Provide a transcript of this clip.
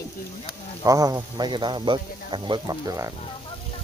Có mấy cái đó bớt ăn bớt mập cho làm.